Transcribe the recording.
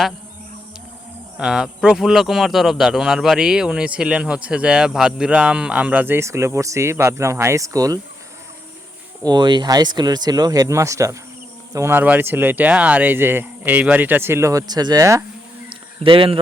প্রফুল্ল কুমার তরফদার, ওনার বাড়ি, উনি ছিলেন হচ্ছে যে ভাতগ্রাম, আমরা যে স্কুলে পড়ছি ভাতগ্রাম হাই স্কুল, ওই হাই স্কুলের ছিল হেডমাস্টার। তো ওনার বাড়ি ছিল এটা। আর এই যে এই বাড়িটা ছিল হচ্ছে যে দেবেন্দ্র।